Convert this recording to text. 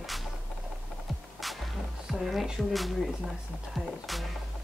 Like so, make sure the root is nice and tight as well.